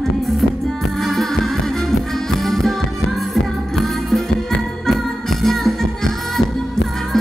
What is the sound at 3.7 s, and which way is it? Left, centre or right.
Music, centre.